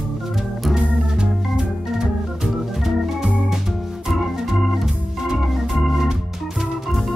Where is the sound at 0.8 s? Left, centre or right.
Right.